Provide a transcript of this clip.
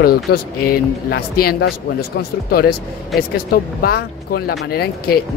Productos en las tiendas o en los constructores es que esto va con la manera en que